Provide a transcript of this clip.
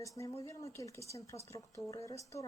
Неймовірну кількість інфраструктури, ресторани.